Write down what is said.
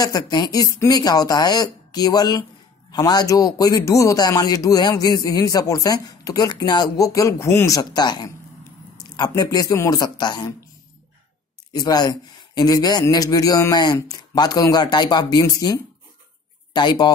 सकते हैं। इसमें क्या होता है, केवल हमारा जो कोई भी डूर होता है, मान लीजिए डूर है, हिंज सपोर्ट्स है, तो केवल किनारा वो केवल घूम सकता है, अपने प्लेस पे मुड़ सकता है। इस प्रकार in this way next video में मैं बात करूंगा type of beams की, टाइप ऑफ।